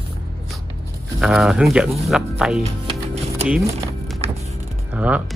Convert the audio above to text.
Hướng dẫn lắp tay, lắp kiếm. Đó.